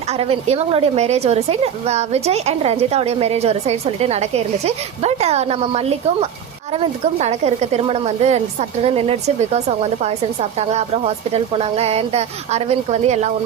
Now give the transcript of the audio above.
அரவிந்த் இவங்களுடைய மேரேஜ் ஒரு side, Vijay and ரஞ்சிதாவுடைய marriage ஒரு சைடு சொல்லிட்டு நடக்க இருந்துச்சு. பட் நம்ம மல்லிக்கும் அரவிந்துக்கும் நடக்க இருக்க திருமணம் வந்து சட்டுன்னு நின்றுடுச்சு. Because அவங்க வந்து பாய்சன் சாப்பிட்டாங்க, அப்புறம் ஹாஸ்பிட்டல் போனாங்க. அண்ட் அரவிந்த்க்கு வந்து எல்லா